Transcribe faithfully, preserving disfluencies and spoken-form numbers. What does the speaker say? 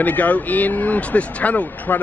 Gonna go into this tunnel, try to